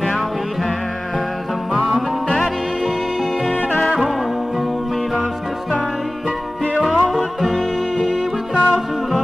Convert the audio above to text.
Now he has a mom and daddy in our home. He loves to stay. He'll always be with those who love.